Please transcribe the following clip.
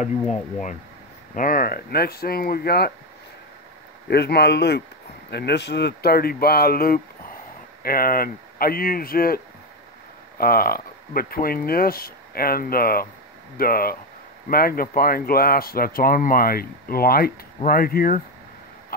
You want one. Alright, next thing we got is my loupe. And this is a 30 by loupe, and I use it between this and the magnifying glass that's on my light right here.